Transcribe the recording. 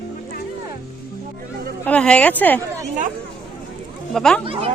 বাবা হয়ে গেছে? বাবা।